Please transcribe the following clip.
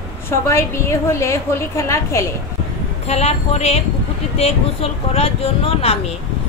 সবাই বিয়ে হলে হোলি খেলা খেলে। খেলার পরে পুকুরটিতে গোসল করার জন্য নামে।